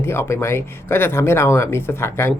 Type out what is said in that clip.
ที่ออกไปไหมก็จะทำให้เรามีสถานการณ์